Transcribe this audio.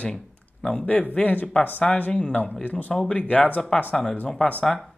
Não, dever de passagem não. Eles não são obrigados a passar, não. Eles vão passar.